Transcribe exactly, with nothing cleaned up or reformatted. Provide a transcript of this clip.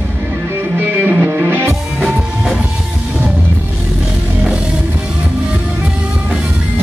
(no speech)